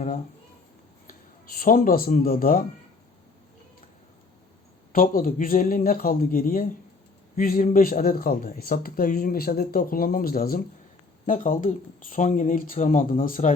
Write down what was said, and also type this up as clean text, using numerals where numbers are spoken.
Lira. Sonrasında da topladık 150, ne kaldı geriye? 125 adet kaldı. Sattık da 125 adet daha kullanmamız lazım. Ne kaldı? Son gene ilk çıkarma altında sırayla.